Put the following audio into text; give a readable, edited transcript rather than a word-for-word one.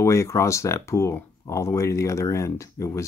The way across that pool, all the way to the other end. It was